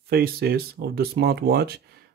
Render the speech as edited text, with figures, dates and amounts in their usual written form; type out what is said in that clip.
faces of the smartwatch.